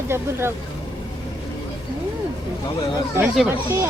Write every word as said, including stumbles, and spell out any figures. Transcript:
జబ్బులు రావు.